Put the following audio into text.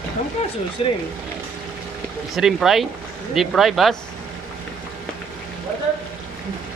Ang kaso, shrimp. Shrimp fry? Deep fry, bas?